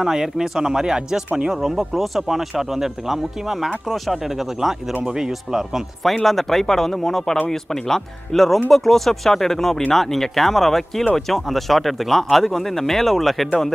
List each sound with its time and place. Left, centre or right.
0.0 s speech: centre
1.5 s speech: centre
6.2 s speech: centre